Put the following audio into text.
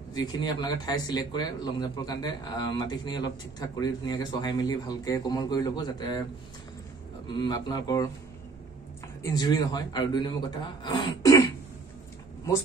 যিখিনি আপোনালোকে ঠাই চিলেক্ট কৰে লং জাম্পৰ কাৰণে, মাটিখিনি অলপ ঠিক ঠাক কৰি ধুনীয়াকৈ চহাই মেলি ভালকৈ কোমল কৰি ল'ব, যাতে আপোনালোকৰ ইঞ্জুৰি নহয়। আৰু 2 নম্বৰ কথা, মষ্ট।